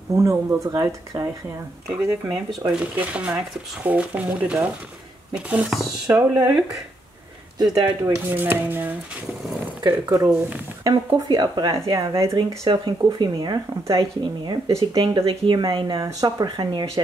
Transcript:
Boenen om dat eruit te krijgen, ja. Kijk, dit heeft Memphis ooit een keer gemaakt op school voor moederdag. En ik vond het zo leuk. Dus daar doe ik nu mijn keukenrol. En mijn koffieapparaat. Ja, wij drinken zelf geen koffie meer. Al een tijdje niet meer. Dus ik denk dat ik hier mijn sapper ga neerzetten.